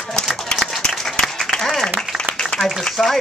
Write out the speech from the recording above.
And I decided.